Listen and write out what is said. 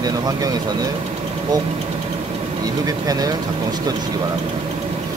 되는 환경에서는 꼭 이 흡입 팬을 작동시켜 주시기 바랍니다.